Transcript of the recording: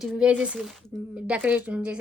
వేసేసి డెకరేషన్ చేసి.